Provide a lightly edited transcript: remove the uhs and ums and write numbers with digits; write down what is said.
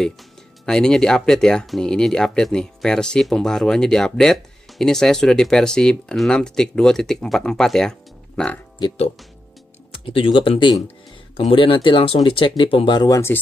Nah, ininya diupdate ya. Nih, ini diupdate nih. Versi pembaruannya diupdate. Ini saya sudah di versi 6.2.44 ya. Nah, gitu. Itu juga penting. Kemudian nanti langsung dicek di pembaruan sistem.